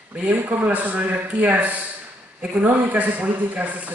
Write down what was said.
Veiem com les oligarquies econòmiques i polítiques.